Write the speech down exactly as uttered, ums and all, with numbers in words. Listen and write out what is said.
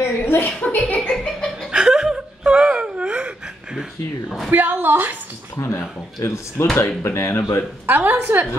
Like, come here. Look here. We all lost. It's pineapple. It looks like banana, but I want to have some.